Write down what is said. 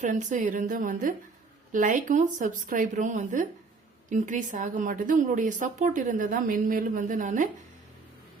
ஃப்ரெண்ட்ஸும் இருந்தும் வந்து லைக்கும் சப்ஸ்கிரைபரும் வந்து இன்க்ரீஸ் ஆக மாட்டுது. உங்களுடைய சப்போர்ட் இருந்தால் தான் மென்மேலும் வந்து நான்.